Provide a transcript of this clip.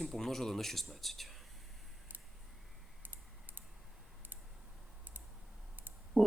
Помножили на 16.